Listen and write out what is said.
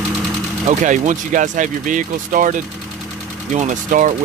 Okay, once you guys have your vehicle started, you want to start with